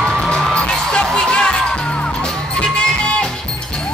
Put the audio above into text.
Next up we got Kinetic.